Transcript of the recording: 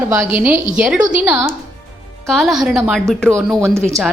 2 ದಿನ ಕಾಲಹರಣ ಮಾಡಿಬಿಟ್ರು ಅನ್ನೋ ಒಂದು ವಿಚಾರ.